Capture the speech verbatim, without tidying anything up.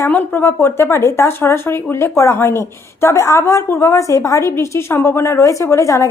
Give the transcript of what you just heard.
কেমন প্রভাব পড়তে পারে তা সরাসরি উল্লেখ করা হয়নি। তবে আবহাওয়ার পূর্বাভাসে ভারী বৃষ্টির সম্ভাবনা রয়েছে বলে জানা।